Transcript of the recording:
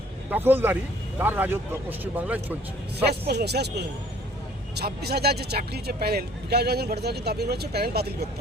দখলদারি, তার রাজত্ব পশ্চিমবাংলায় চলছে। শেষ প্রশ্ন, 26,000 যে চাকরির যে প্যানেল, বিকাশ রঞ্জন ভট্টাচার্য দাবি রয়েছে প্যানেল বাতিল করতে।